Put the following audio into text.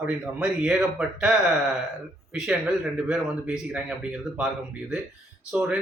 அப்படின்ற மாதிரி ஏகப்பட்ட விஷயங்கள் ரெண்டு பேரும் வந்து பேசிக்கிறாங்க அப்படிங்கிறது பார்க்க முடியுது. ஸோ.